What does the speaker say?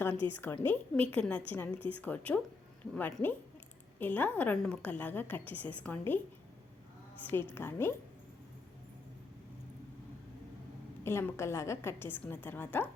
Corn తీసుకోండి, మీకు నచ్చినన్ని తీసుకోవచ్చు. వాటిని ఇలా రెండు ముక్కల్లాగా కట్ చేసేసుకోండి. స్వీట్ కార్న్ని ఇలా ముక్కల్లాగా కట్ చేసుకున్న తర్వాత.